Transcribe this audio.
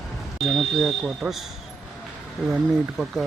Janapriya quarters ఇవన్నీ ఇటుపక్క.